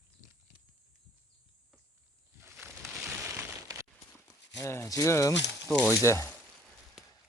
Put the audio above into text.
네, 지금 또 이제.